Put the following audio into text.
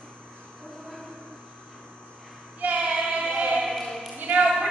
Yay! You know, we're